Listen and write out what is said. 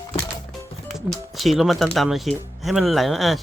ฉีกลงมาต่ำๆหน่อยฉีกให้มันไหลมา